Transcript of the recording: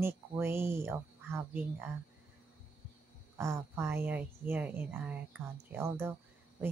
Unique way of having a fire here in our country. Although we